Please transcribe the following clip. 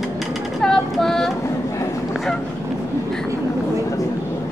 Kenapa?